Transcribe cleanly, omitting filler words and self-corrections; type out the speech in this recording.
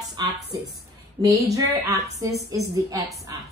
X-axis. Major axis is the x-axis.